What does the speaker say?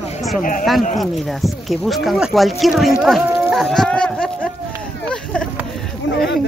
Son tan tímidas que buscan cualquier rincón para escapar.